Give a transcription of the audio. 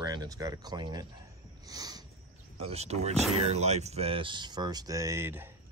Brandon's got to clean it. Other storage here, life vest, first aid.